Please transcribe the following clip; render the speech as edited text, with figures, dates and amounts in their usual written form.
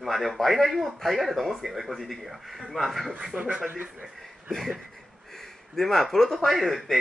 まあでもバイナリも大概だと思うんですけどね、個人的には。まあそんな感じですね。で、まあ proto file って。